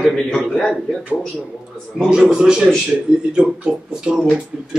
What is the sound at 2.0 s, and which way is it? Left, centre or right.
Speech, centre.